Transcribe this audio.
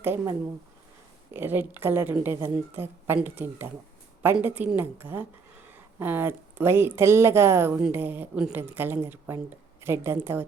మనము red colour ఉండేదంతా పండు తింటాము. పండు తిన్నాక తెల్లగా ఉంటుంది కల్లంగిరి పండు, రెడ్ అంతా.